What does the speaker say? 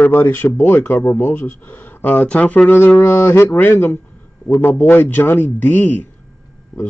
Everybody? It's your boy, Cardboard Moses. Time for another hit random with my boy Johnny D. Let's